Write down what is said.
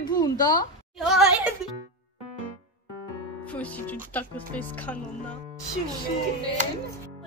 Bunda. Fusi čun tako space kanona. Šunen.